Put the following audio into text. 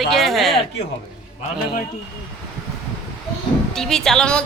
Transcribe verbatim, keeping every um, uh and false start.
হ্যাঁ। আর কি হবে, বাড়ালে বা একটু। টিভি চালানোর।